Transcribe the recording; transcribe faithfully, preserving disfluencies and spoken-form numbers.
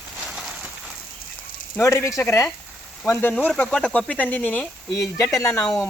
ನೋಡ್ರಿ ವೀಕ್ಷಕರೇ, ಒಂದು ನೂರು ರೂಪಾಯಿ ಕೊಟ್ಟು ಕೊಪ್ಪಿ ತಂದಿದ್ದೀನಿ. ಈ ಜಟ್ಟೆಲ್ಲ ನಾವು.